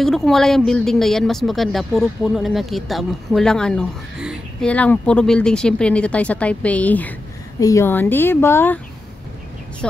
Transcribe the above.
Siguro kung wala yung building na yan, mas maganda. Puro puno na makita mo. Walang ano. Kaya lang, puro building. Siyempre, nandito tayo sa Taipei. Ayan, di ba? So,